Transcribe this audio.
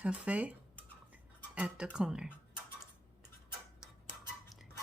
Cafe at the corner.